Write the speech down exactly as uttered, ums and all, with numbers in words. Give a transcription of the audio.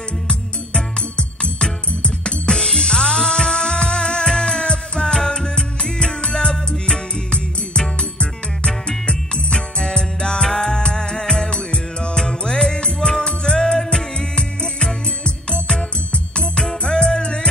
I found a new love, dear, and I will always want her near. Her